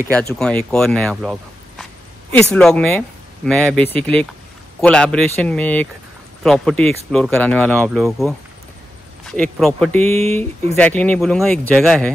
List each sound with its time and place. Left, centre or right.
0.1 s speech: centre